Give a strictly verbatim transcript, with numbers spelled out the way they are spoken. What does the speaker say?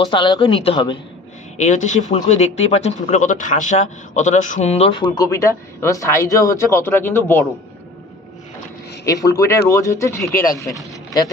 আলাদা করে নিতে হবে। এই হচ্ছে সেই ফুলকপি, দেখতেই পাচ্ছেন ফুলকপিটা কত ঠাসা, কতটা সুন্দর ফুলকপিটা, এবং সাইজও হচ্ছে কতটা কিন্তু বড়। এই ফুলকপিটা রোজ হচ্ছে ঢেকে রাখবেন যাতে।